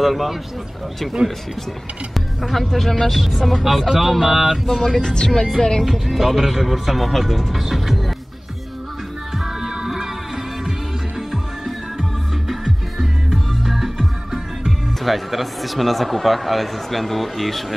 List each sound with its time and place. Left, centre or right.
0.0 s speech: centre
2.4 s speech: centre
5.0 s speech: left
5.9 s speech: centre
9.6 s music: centre
15.0 s speech: centre